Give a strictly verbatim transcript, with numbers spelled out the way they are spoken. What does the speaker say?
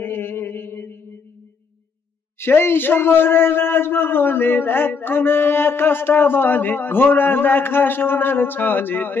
সেই শহরের রাজমহলের এক কোণে এক বলে ঘোড়া দেখা শোনার ছলে।